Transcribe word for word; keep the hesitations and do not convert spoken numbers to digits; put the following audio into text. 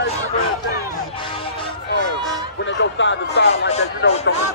When they go side to side like that, you know it's gonna.